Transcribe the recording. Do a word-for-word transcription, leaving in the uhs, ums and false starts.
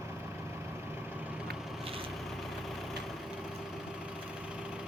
(no speech)